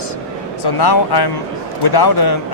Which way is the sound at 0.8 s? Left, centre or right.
Left.